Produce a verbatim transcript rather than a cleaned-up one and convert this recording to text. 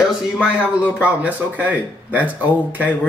Kelsey, you might have a little problem. That's okay. That's okay. We're